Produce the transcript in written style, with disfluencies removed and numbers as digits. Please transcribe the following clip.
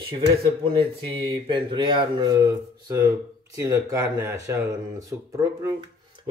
Și vreți să puneți pentru iarnă să țină carnea așa în suc propriu.